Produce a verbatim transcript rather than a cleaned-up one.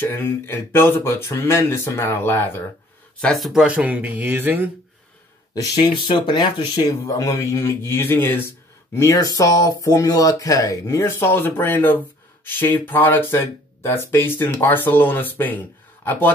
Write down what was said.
And it builds up a tremendous amount of lather. So that's the brush I'm going to be using. The shave soap and aftershave I'm going to be using is Myrsol Formula K. Myrsol is a brand of shave products that, that's based in Barcelona, Spain. I bought